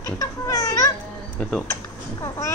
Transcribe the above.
Tutup.